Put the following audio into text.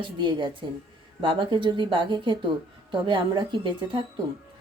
দিয়ে গেছেন। বাবাকে যদি বাঘে খেত তবে আমরা কি বেঁচে থাকতুম?